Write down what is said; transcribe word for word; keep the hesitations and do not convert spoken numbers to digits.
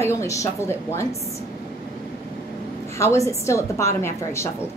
I only shuffled it once, how is it still at the bottom after I shuffled?